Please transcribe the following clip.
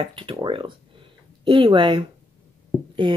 Tutorials. Anyway, and